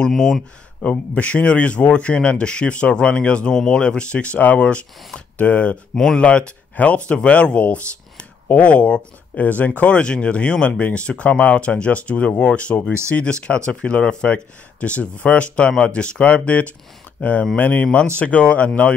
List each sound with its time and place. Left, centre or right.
0.1 s speech: centre
0.8 s speech: left